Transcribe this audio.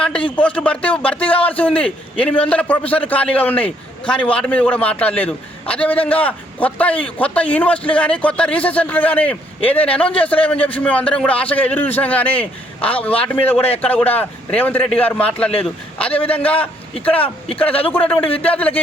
Teaching post భర్తీ కావాల్సి ఉంది. 800 ప్రొఫెసర్లు ఖాళీగా ఉన్నాయి, కానీ వాటి మీద కూడా మాట్లాడలేదు. అదేవిధంగా కొత్త కొత్త యూనివర్సిటీలు కానీ కొత్త రీసెర్చ్ సెంటర్లు కానీ ఏదైనా అనౌన్స్ చేస్తారేమని చెప్పి మేము అందరం కూడా ఆశగా ఎదురు చూసాం. కానీ వాటి మీద కూడా ఎక్కడ కూడా రేవంత్ రెడ్డి గారు మాట్లాడలేదు. అదేవిధంగా ఇక్కడ చదువుకున్నటువంటి విద్యార్థులకి.